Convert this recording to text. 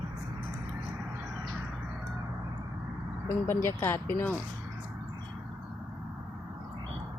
เบิ่งบรรยากาศพี่น้อง